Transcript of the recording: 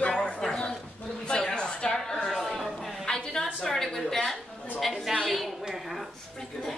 But you start early. I did not start it with Ben, and he Warehouse.